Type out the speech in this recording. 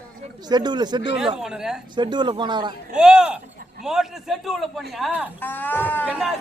Set உள்ள, set உள்ள. Owner. Set உள்ள போனாராம். ஓ, மோட்டர் செட்டு உள்ள போனியா? என்ன?